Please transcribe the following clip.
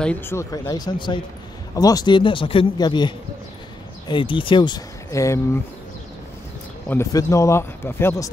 It's really quite nice inside. I've not stayed in it, so I couldn't give you any details on the food and all that, but I've heard it's